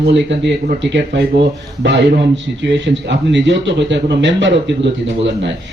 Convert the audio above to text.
এখান থেকে কোনো টিকিট পাইবো বা এরকম সিচুয়েশন, আপনি নিজেও তো হয়তো কোনো মেম্বার অব্দি বোধ তৃণমূলের নাই।